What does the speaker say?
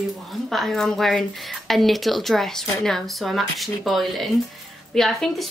Warm, but I am wearing a knit little dress right now, so I'm actually boiling. But yeah, I think this